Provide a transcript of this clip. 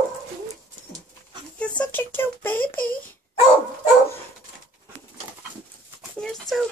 You're such a cute baby. You're so